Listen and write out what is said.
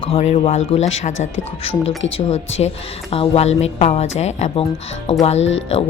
ঘরের ওয়ালগুলা সাজাতে খুব সুন্দর কিছু হচ্ছে ওয়ালমেট পাওয়া যায় এবং ওয়াল।